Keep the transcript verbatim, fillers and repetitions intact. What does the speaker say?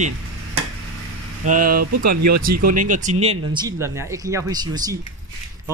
呃，不管有几多年的经验，人去人啊，一定要会休息。